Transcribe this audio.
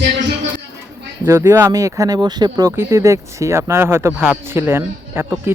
যদিও আমি এখানে বসে প্রকৃতি দেখছি, আপনারা হয়তো ভাবছিলেন এত কি।